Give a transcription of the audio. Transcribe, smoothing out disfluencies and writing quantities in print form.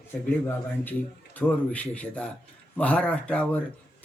सगळी बाबांची थोर विशेषता. महाराष्ट्रावर.